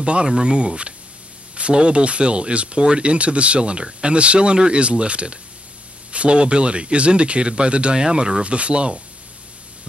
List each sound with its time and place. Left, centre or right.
0.0 s speech: right